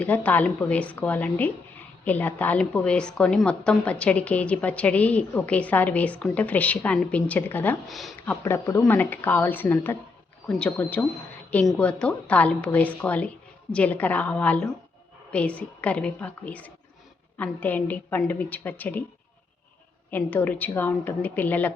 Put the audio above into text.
తాలింపు వేసుకోవాలండి. ఇలా తాలింపు వేసుకొని మొత్తం పచ్చడి కేజీ పచ్చడి ఒకేసారి వేసుకుంటే ఫ్రెష్గా అనిపించదు కదా. అప్పుడప్పుడు మనకి కావాల్సినంత కొంచెం కొంచెం ఇంగువతో తాలింపు వేసుకోవాలి. జీలకర్ర ఆవాలు వేసి కరివేపాకు వేసి అంతే అండి. పండుమిర్చి పచ్చడి ఎంతో రుచిగా ఉంటుంది పిల్లలకు.